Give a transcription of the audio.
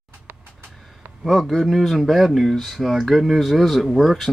Well, good news and bad news. Good news is it works.